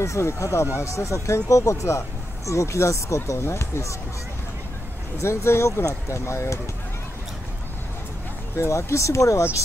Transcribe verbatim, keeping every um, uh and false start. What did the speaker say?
いうふうに肩を回して、そう肩甲骨が動き出すことをね、意識して。全然良くなったよ、前より。で、脇絞れ、脇。